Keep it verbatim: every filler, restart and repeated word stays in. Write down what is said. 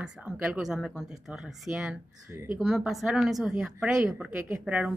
Aunque algo ya me contestó recién. Sí. Y cómo pasaron esos días previos, porque hay que esperar un